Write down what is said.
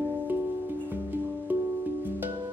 (no speech)